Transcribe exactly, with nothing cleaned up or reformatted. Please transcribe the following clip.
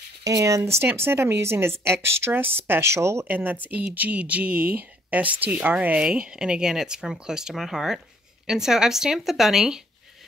And the stamp set I'm using is Eggstra Special, and that's E G G S T R A. And again, it's from Close to My Heart. And so I've stamped the bunny.